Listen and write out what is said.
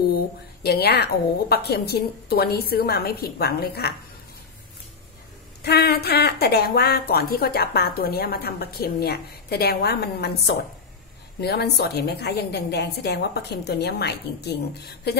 อย่างเงี้ยโอ้โหปลาเค็มชิ้นตัวนี้ซื้อมาไม่ผิดหวังเลยค่ะ ถ้าแสดงว่าก่อนที่เขาจะเอาปลาตัวนี้มาทำปลาเค็มเนี่ยแสดงว่ามันสด เนื้อมันสดเห็นไหมคะยังแดงๆแสดงว่าปลาเค็มตัวนี้ใหม่จริงๆเพราะ